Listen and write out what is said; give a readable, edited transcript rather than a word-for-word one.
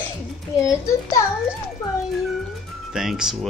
Here's 1,000 for you. Thanks,